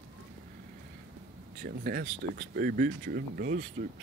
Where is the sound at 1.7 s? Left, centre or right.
Right.